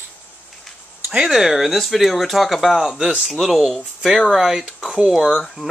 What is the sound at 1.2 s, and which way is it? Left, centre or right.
Speech, centre.